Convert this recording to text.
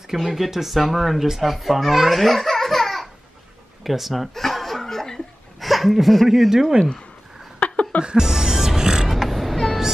Can we get to summer and just have fun already? Guess not. What are you doing?